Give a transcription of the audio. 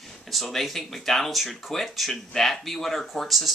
And so they think McDonald's should quit? Should that be what our court system